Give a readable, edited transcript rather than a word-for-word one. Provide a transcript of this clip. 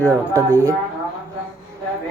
ఉంటుంది.